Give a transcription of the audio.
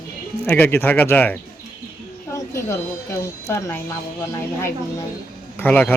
একা কি থাকা যায়? এখন কি করবো, কেউ তো আর নাই, মা বাবা নাই, ভাই বোন নাই। খালা।